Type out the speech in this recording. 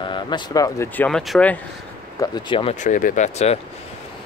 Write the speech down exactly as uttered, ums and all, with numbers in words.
Uh, messed about with the geometry, got the geometry a bit better.